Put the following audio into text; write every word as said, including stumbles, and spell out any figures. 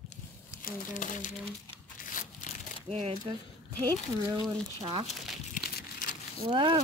Yeah, it does taste real and chalk. Whoa.